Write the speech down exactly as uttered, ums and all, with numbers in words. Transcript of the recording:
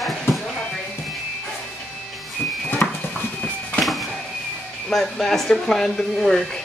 My master plan didn't work.